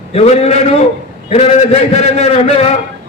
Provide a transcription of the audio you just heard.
ఎవరు నువ్వు? ఏదైనా జై తెలంగాణ అన్నవా?